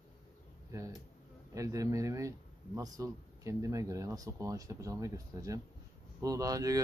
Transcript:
El demirimi nasıl kendime göre nasıl kullanışlı yapacağımı göstereceğim. Bunu daha önce